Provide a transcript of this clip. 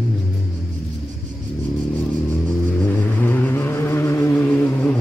(no speech)